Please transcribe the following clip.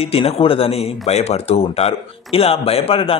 తినకూడదని భయపడుతూ ఉంటారు. ఇలా భయపడడానికి